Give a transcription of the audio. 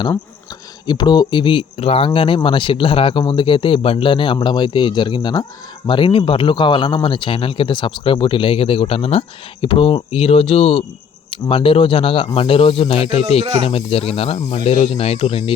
ఇప్పుడు ఇవి రాగానే మన షెడ్లో రాకముందుకైతే బండ్లనే అమ్మడం అయితే జరిగిందన్న. మరిన్ని బర్రెలు కావాలన్నా మన ఛానల్కి అయితే సబ్స్క్రైబ్ కొట్టి లైక్ అయితే కొట్టనన్న. ఇప్పుడు ఈరోజు మండే రోజు అనగా మండే రోజు నైట్ అయితే ఎక్కడం అయితే జరిగిందన్న. మండే రోజు నైట్ 2.